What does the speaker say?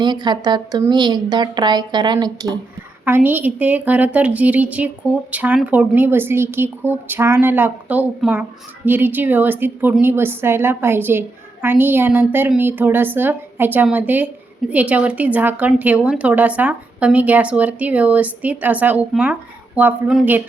खातात. तुम्ही एकदा ट्राय करा नक्की. आणि इथे खरं तर जिरीची खूप छान फोडणी बसली की खूप छान लागतो उपमा. जिरीची व्यवस्थित फोडणी बसायला पाहिजे. आणि यानंतर मी थोडंसं याच्यावरती झाकण ठेवून थोडासा कमी गॅसवरती व्यवस्थित असा उपमा वाफलून घेतला.